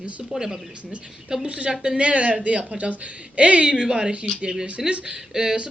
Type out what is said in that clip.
Spor yapabilirsiniz. Tabi bu sıcakta nerelerde yapacağız? Ey mübarek yiğit diyebilirsiniz.